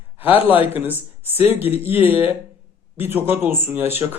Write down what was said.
Her like'ınız sevgili EA'ye bir tokat olsun ya, şaka.